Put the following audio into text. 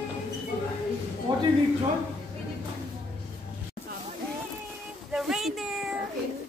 What do you need, John? The reindeer.